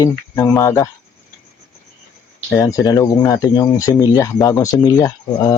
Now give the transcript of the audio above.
Ng maga. Ayan, sinalubong natin yung similya, bagong similya.